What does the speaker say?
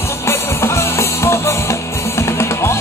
(no speech)